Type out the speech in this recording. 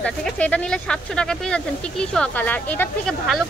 ঠিক আছে, এটা নিলে 700 টাকা পেয়ে যাচ্ছেন টিকলি সহকারে। আর এটার থেকে ভালো।